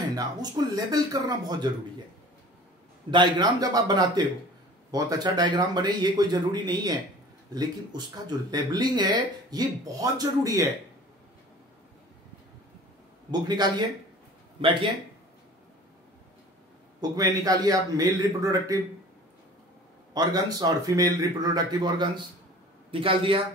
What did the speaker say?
है ना, उसको लेबल करना बहुत जरूरी है। डायग्राम जब आप बनाते हो, बहुत अच्छा डायग्राम बने ये कोई जरूरी नहीं है, लेकिन उसका जो लेबलिंग है ये बहुत जरूरी है। बुक निकालिए, बैठिए, बुक में निकालिए आप male reproductive organs और female reproductive organs निकाल दिया।